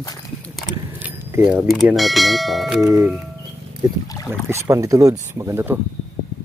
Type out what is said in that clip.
Kaya bigyan natin ng pain. Ito, may fish pan dito, Lods. Maganda to.